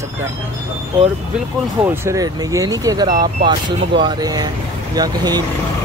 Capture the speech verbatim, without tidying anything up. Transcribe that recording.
सकता है और बिल्कुल होलसेल रेट में। ये नहीं कि अगर आप पार्सल मंगवा रहे हैं या कहीं।